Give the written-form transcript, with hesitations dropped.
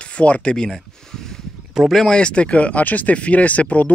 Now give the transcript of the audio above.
Foarte bine. Problema este că aceste fire se produc.